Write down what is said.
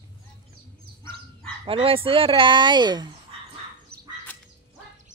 ป้ารวยซื้ออะไร